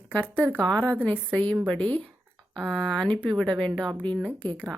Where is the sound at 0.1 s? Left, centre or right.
Centre.